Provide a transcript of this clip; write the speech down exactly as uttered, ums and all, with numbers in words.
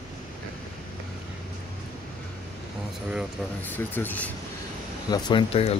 Vamos a ver otra vez. Esta es la fuente.